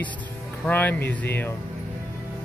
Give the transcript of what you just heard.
East Crime Museum.